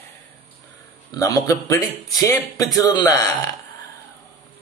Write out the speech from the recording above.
നമുക്ക് പിടിച്ചേപ്പിച്ചു തന്ന.